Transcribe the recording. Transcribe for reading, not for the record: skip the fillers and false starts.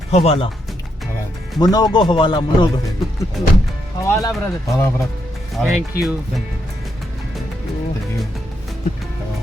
Hawala. Mnogo hvala, mnogo. Hvala, brother. Hvala, brother. Thank you. Thank you.